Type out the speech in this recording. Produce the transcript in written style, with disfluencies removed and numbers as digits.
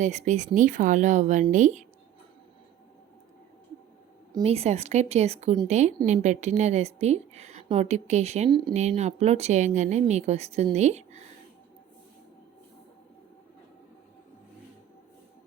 రెసిపీస్ని follow అవ్వండి. మీ subscribe చేసుకుంటే నేను పెట్టిన రెసిపీ నోటిఫికేషన్ నేను అప్లోడ్ చేయంగానే మీకు వస్తుంది.